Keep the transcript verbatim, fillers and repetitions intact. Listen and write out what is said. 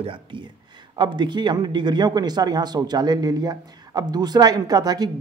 जाती है। अब देखिए हमने डिग्रियों के अनुसार यहाँ शौचालय ले लिया। अब दूसरा इनका था कि।